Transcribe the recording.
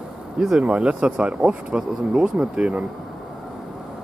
Die sehen wir in letzter Zeit oft. Was ist denn los mit denen?